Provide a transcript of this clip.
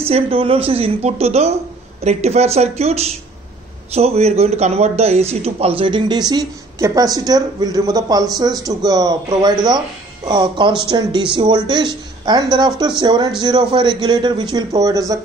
Same 12 volts is input to the rectifier circuits. So we are going to convert the AC to pulsating DC. Capacitor will remove the pulses to provide the constant DC voltage, and then after 7805 regulator, which will provide us the